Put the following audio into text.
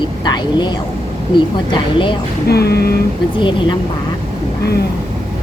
ไตแล้ว มีพอใจแล้ว มันสิเฮ็ดให้ลำบากเพิ่นว่า